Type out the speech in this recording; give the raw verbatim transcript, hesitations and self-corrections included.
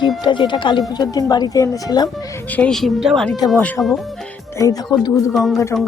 শিবটা যেটা কালী পুজোর দিন বাড়িতে এনেছিলাম, সেই শিবটা বাড়িতে বসাবো। তাই দেখো দুধ গঙ্গা টঙ্গা।